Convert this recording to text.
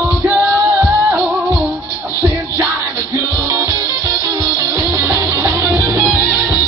Go. I said Johnny be good.